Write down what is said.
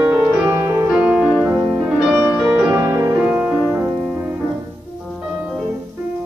(no speech)